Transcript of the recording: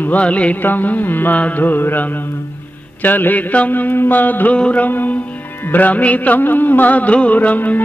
वलितं मधुरं चलितं मधुरं भ्रमितं मधुरं।